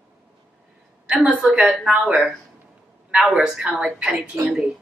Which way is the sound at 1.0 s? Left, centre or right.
Centre.